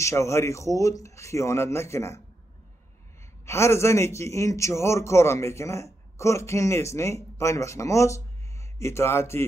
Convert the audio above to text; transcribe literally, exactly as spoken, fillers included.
شوهر خود خیانت نکنه. هر زنی که این چهار کار را می‌کنه، کار قین نیست، نه؟ پنج وقت نماز، اطاعت.